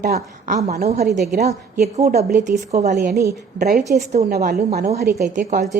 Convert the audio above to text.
ఆ మనోహరి దగ్గర ఎక్కువ డబ్బులే తీసుకోవాలి అని డ్రైవ్ చేస్తూ ఉన్న వాళ్ళు మనోహరికైతే కాల్.